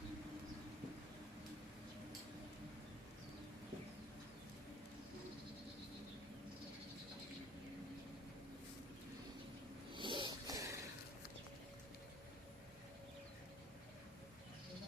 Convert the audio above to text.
(no speech)